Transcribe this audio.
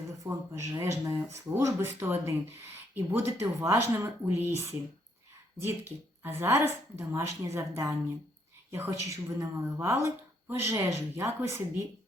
Телефон пожежної служби 101 і будете уважними у лісі. Дітки, а зараз домашнє завдання. Я хочу, щоб ви намалювали пожежу, як ви собі